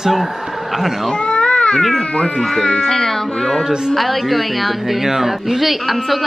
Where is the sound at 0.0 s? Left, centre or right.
Centre.